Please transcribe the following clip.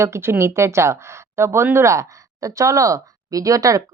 কিছু নিতে চাও। তো বন্ধুরা, তো চলো ভিডিওটার।